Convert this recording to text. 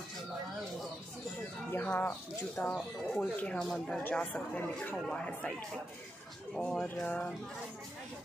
यहाँ जूता खोल के हम अंदर जा सकते हैं, लिखा हुआ है साइड पे। और।